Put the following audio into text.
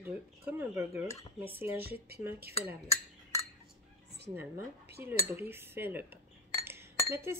Deux, comme un burger, mais c'est la gelée de piment qui fait la viande. Finalement, puis le brie fait le pain. Mettez